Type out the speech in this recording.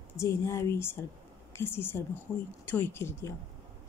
جێناوی کەسی سەربەخۆی تۆی کردیە.